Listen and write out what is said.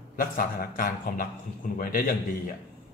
รักษาสถานการณ์ความรักของคุณไว้ได้อย่างดีอ่ะ